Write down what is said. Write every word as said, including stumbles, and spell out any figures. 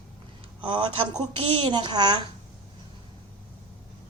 อ๋อทำคุกกี้นะคะ